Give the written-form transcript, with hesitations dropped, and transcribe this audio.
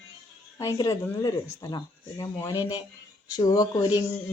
ഭയങ്കര ഇത് നല്ലൊരു സ്ഥലമാണ്. പിന്നെ മോനെന്നെ ഷൂ ഒക്കെ ഊരി.